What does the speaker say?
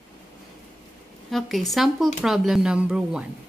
Okay, sample problem number 1.